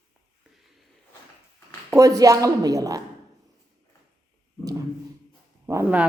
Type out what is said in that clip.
Göz yanılmıyor lan. Vallahi.